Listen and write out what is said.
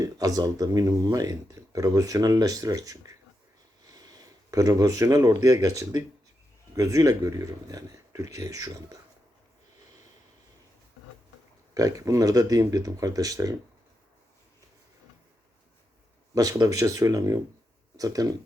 Azaldı, minimuma indi. Profesyonelleştiler çünkü. Profesyonel orduya geçildik. Gözüyle görüyorum yani Türkiye'yi şu anda. Peki bunları da diyeyim dedim kardeşlerim. Başka da bir şey söylemiyorum. Zaten.